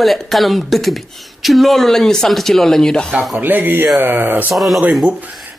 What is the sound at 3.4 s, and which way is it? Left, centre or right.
Speech, right.